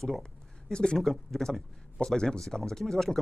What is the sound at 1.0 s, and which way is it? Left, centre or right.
Speech, centre.